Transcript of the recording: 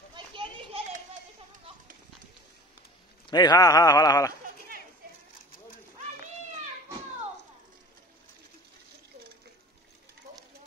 Ei, vai lá, vai lá, vai lá.